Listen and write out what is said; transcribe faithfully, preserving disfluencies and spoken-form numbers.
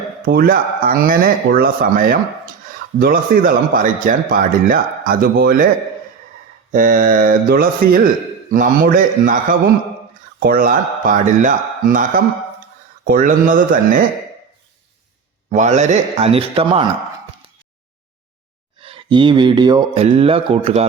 പുല അങ്ങനെ ഉള്ള സമയം തുളസീദളം പറിക്കാൻ പാടില്ല. അതുപോലെ തുളസിയിൽ നമ്മുടെ നഖവും കൊള്ളാൻ പാടില്ല. നഖം കൊള്ളുന്നത് തന്നെ വളരെ അനിഷ്ടമാണ്. ഈ വീഡിയോ എല്ലാ കൂട്ടുകാർക്കും.